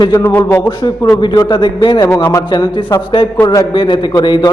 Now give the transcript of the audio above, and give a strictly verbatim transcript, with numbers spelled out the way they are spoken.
সেই জন্য বলবো অবশ্যই পুরো ভিডিওটা দেখবেন এবং আমার চ্যানেলটি সাবস্ক্রাইব করে রাখবেন, এতে করে এই ধরনের।